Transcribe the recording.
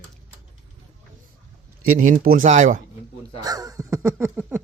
อิฐหินปูนทรายป่ะ อิฐหินปูนทราย